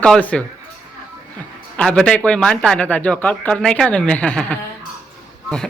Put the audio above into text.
કહું છું, આ બધા કોઈ માનતા નતા, જો કર નાખ્યા ને મેં.